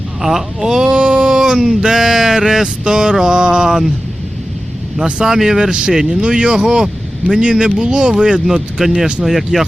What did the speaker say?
А он де ресторан. На самій вершині. Ну, його мені не було видно, звісно, як я.